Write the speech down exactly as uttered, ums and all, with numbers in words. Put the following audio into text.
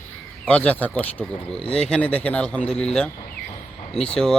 অযথা কষ্ট করব। এই যে এখানে দেখেন আলহামদুলিল্লাহ নিচেও।